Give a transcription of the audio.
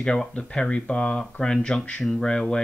To go up the Perry Barr Grand Junction Railway.